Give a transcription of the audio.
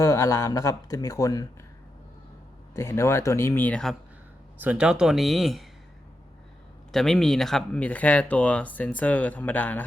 Alarm นะครับ จะเห็นได้ว่าตัวนี้มีนะครับ ส่วนเจ้าตัวนี้ จะไม่มีนะครับ มีแต่แค่ตัวเซ็นเซอร์ธรรมดานะ